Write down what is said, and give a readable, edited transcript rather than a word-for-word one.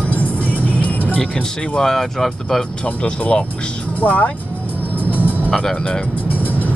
You can see why I drive the boat and Tom does the locks. Why? I don't know.